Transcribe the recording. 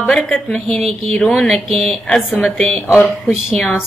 बरकत महीने की रौनकें, अज़मतें और खुशियाँ।